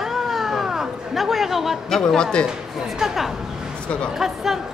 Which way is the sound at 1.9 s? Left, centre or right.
Centre.